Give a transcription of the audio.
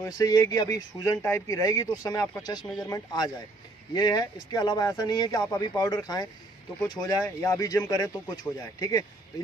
इससे ये कि अभी सूजन टाइप की रहेगी तो उस समय आपका चेस्ट मेजरमेंट आ जाए, ये है। इसके अलावा ऐसा नहीं है कि आप अभी पाउडर खाएं तो कुछ हो जाए या अभी जिम करें तो कुछ हो जाए, ठीक है।